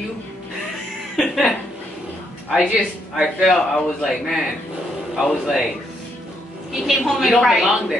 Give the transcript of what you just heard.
You. I felt, I was like, man, I was like, He came home and you don't cried. Belong there.